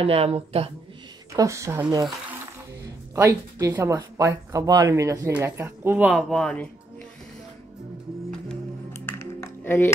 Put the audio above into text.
Nää, mutta tossahan ne on kaikki samassa paikka valmiina sillä, että kuvaa vaan. Niin. Eli.